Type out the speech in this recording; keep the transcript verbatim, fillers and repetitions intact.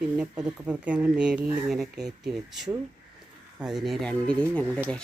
പിന്നെ പതുക്കെ പതുക്കെ ഞങ്ങൾ മേളിലിങ്ങനെ കയറ്റി വെച്ചു. അതിനെ രണ്ടിനെയും ഞങ്ങൾ.